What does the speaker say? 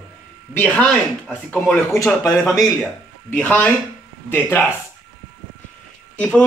Behind, así como lo escuchan los padres de familia. Behind, detrás. Y por